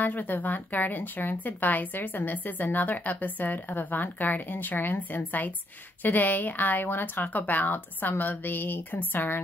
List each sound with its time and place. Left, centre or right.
0.0 s speech: left